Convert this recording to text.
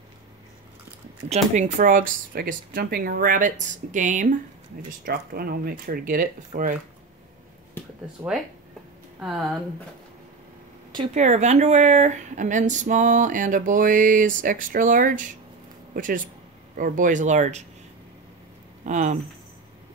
Jumping frogs, I guess jumping rabbits game. I just dropped one. I'll make sure to get it before I put this away. Two pair of underwear, a men's small and a boy's extra large, which is, or boy's large.